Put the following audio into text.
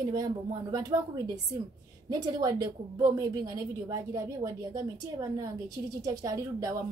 Ne bayamba omwana. Bantu bakubidde essimu, naye teri wadde ku bo maybe nga ne video bagirabye, wadde yagambye nti, "Bannange, kiri kitya, kitali luddawa?"